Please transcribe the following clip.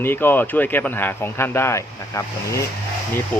นี้ก็ช่วยแก้ปัญหาของท่านได้นะครับตัวนี้มีปุ่ม